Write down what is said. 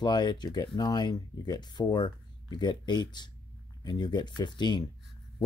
It, you get 9, you get 4, you get 8, and you get 15.